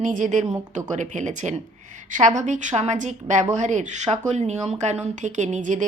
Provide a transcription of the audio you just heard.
নিজেদের মুক্ত করে ফেলেছেন। স্বাভাবিক সামাজিক ব্যবহারের সকল নিয়মকানুন থেকে নিজেদের।